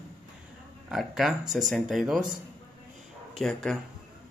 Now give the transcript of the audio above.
Acá 62, que acá.